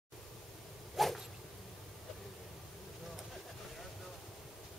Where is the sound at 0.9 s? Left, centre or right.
Centre.